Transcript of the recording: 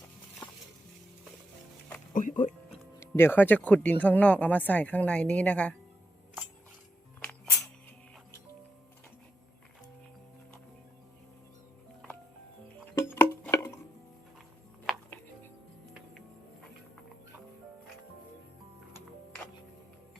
อุ๊ยอุ๊ย เดี๋ยวเขาจะขุดดินข้างนอกเอามาใส่ข้างในนี้นะคะ